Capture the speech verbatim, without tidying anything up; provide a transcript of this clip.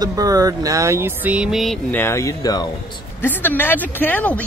The bird, now you see me, now you don't. This is the magic candle, the